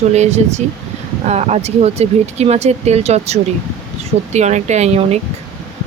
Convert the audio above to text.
চলে এসেছি। আজকে হচ্ছে ভেটকি মাছের তেল চচ্চড়ি, সত্যি অনেকটা ইউনিক।